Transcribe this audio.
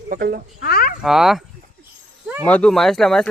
પકડ લો. હા, મધુ માછલા.